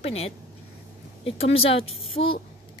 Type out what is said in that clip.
Open it, it comes out full.